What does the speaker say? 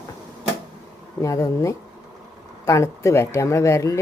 ഇനി അതൊന്ന് തണുത്ത് വരട്ടെ. നമ്മൾ വിരൽ.